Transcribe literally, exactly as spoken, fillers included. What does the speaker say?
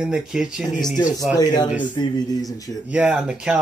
In the kitchen and he's And he's still splayed out in his fucking just D V Ds and shit. Yeah, on the couch.